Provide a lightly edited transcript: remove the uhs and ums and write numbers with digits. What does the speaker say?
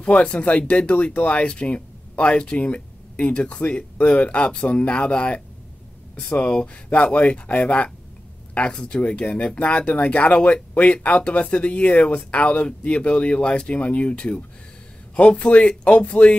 Report, since I did delete the live stream, need to clear it up, so that way I have access to it again. If not, then I gotta wait out the rest of the year without the ability to live stream on YouTube. Hopefully.